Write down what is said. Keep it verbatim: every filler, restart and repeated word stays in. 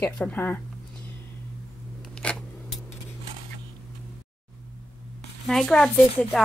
Get from her. And I grabbed this at